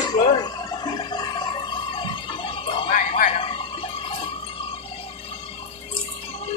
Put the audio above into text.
เลย ง่ายง่ายนะ